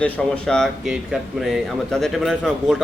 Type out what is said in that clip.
সমস্যা, credit card মানে আমার যাদের একটা মানে গোল্ড।